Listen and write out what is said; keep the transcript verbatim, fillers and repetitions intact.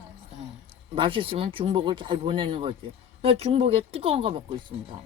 음, 맛있으면 중복을 잘 보내는 거지. 그래서 중복에 뜨거운 거 먹고 있습니다.